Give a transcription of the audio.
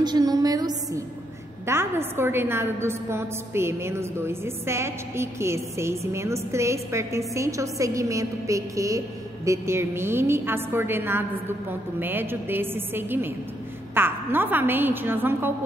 De número 5. Dadas as coordenadas dos pontos P, menos 2 e 7 e Q, 6 e menos 3, pertencente ao segmento PQ, determine as coordenadas do ponto médio desse segmento. Tá, novamente, nós vamos calcular.